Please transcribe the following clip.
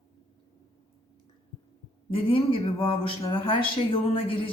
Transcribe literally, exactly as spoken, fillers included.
Dediğim gibi boğa burçları her şey yoluna girecek.